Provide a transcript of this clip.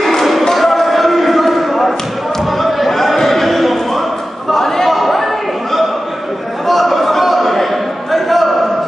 Run it, run it.